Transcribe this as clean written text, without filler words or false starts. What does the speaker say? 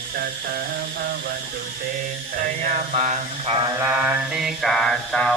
Tantejasā bhavatu te jayamaṅgalāni. Katvāna